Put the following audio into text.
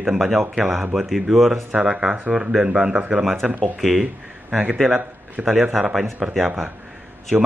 Tempatnya oke lah buat tidur, secara kasur dan bantal segala macam oke. Nah, kita lihat sarapannya seperti apa. Cuma